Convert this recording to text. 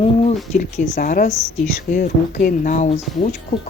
Тільки зараз дійшли руки на озвучку.